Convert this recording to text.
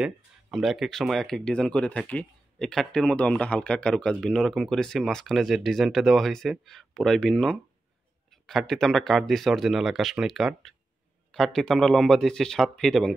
আমরা এক এক সময় এক এক ডিজাইন করে থাকি। এই খাটটির মধ্যে আমরা হালকা কারুকাজ ভিন্ন রকম করেছি। মাঝখানে যে ডিজাইনটা দেওয়া হয়েছে পুরাই ভিন্ন। খাটটিতে আমরা কাঠ দিয়েছি অরিজিনাল আকাশমণি কাঠ। খাটটিতে আমরা লম্বা দিয়েছি 7 ফিট এবং